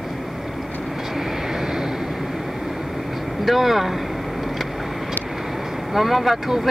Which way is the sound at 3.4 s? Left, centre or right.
Centre.